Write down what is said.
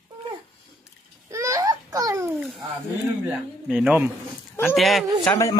Makan. Ah, minum bilang. Minum. Nanti, sama.